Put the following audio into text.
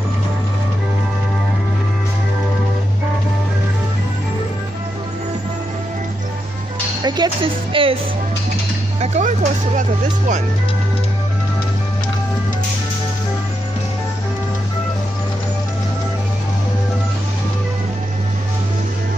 I guess this is, I go across the lot of this one.